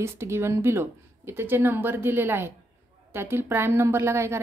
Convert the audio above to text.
List given below. इथे जे number दिलेले आहेत त्यातील प्राईम नंबरला काय करायचं?